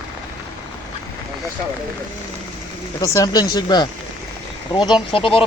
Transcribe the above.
এটা স্যাম্পলিং শিখবে, ওজন ছোট বড়।